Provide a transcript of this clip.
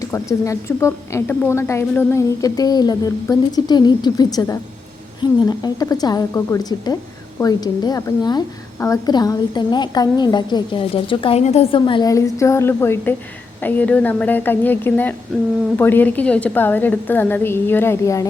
കുറച്ച് അച്ചുപ്പം ഏട്ടൻ പോകുന്ന ടൈമിലൊന്നും എണീക്കത്തേ ഇല്ല, നിർബന്ധിച്ചിട്ട് എണീറ്റിപ്പിച്ചതാണ്. അങ്ങനെ ഏട്ടപ്പം ചായയൊക്കെ കുടിച്ചിട്ട് പോയിട്ടുണ്ട്. അപ്പം ഞാൻ അവൾക്ക് രാവിലെ തന്നെ കഞ്ഞി ഉണ്ടാക്കി വെക്കാൻ വിചാരിച്ചു. കഴിഞ്ഞ ദിവസം മലയാളി സ്റ്റോറിൽ പോയിട്ട് ഈ ഒരു നമ്മുടെ കഞ്ഞി വയ്ക്കുന്ന പൊടിയരിക്ക് ചോദിച്ചപ്പോൾ അവരെടുത്ത് തന്നത് ഈ ഒരു അരിയാണ്.